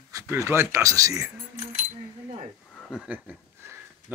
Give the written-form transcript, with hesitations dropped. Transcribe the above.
Pystyt laittaa se siihen. Se näy.